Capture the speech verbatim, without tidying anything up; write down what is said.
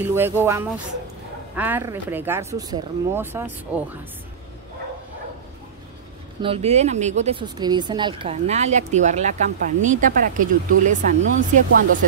Y luego vamos a refregar sus hermosas hojas. No olviden, amigos, de suscribirse al canal y activar la campanita para que YouTube les anuncie cuando se